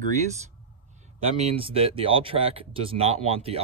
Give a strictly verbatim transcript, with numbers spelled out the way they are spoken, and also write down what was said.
Degrees. That means that the Alltrack does not want the